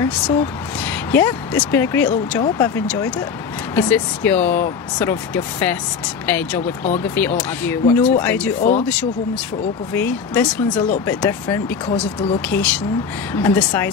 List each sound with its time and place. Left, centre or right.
0.0 s speech: centre
8.6 s speech: left
9.9 s speech: centre